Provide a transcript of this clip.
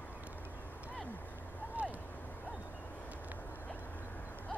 Schön. Jawohl. Gut. Ja.